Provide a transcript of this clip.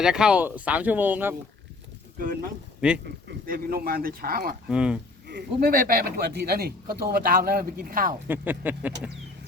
จะเข้า3 ชั่วโมงครับ เกินมั้ง นี่ เตพี่นกมาแต่เช้าอ่ะ อืม กูไม่ไปแปลประจวดทีแล้วนี่เขาโทรมาตามแล้วไปกินข้าว